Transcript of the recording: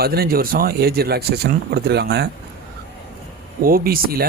15 வருஷம் age relaxation கொடுத்துருக்காங்க. ஓபிசியில்.